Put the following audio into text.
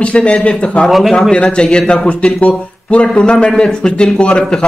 पिछले मैच में इफ्तिखार को चांस देना चाहिए था खुशदिल को, पूरा टूर्नामेंट में खुशदिल को और इफ्तिखार।